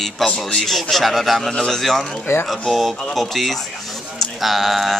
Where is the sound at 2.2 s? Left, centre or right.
Left.